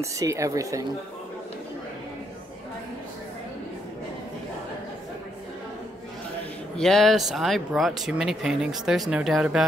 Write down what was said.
See everything. Yes, I brought too many paintings. There's no doubt about